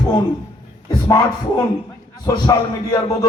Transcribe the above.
Phone, smartphone, social মিডিয়ার বদৌলতে।